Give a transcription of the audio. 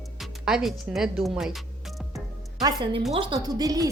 Навіть не думай. Вася, не можна туди лізти.